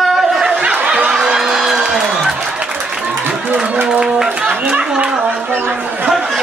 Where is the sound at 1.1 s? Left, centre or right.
Centre.